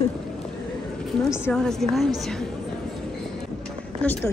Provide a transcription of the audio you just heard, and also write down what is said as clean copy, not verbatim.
Ну все, раздеваемся. Ну что,